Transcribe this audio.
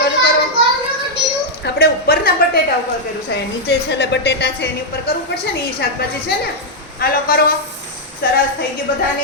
કરો. આપણે ઉપરના બટેટા ઉપર કર્યું છે, નીચે છેલ્લે બટેટા છે એની ઉપર કરવું પડશે ને, એ શાકભાજી છે ને. હાલો કરો. સરસ થઈ ગયું બધાને.